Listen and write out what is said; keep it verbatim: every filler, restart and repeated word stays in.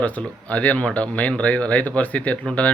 అసలు అదే అనమాట మెయిన్ రై రైతు పరిస్థితి ఎట్లుంటుంది.